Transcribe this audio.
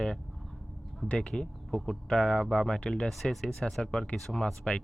দেখি পুকুরটা বা মাটিলটা সেচি, সেচার পর কিছু মাছ পাই।